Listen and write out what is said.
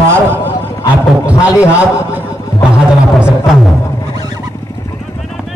आपको खाली हाथ बाहर जाना पड़ सकता है।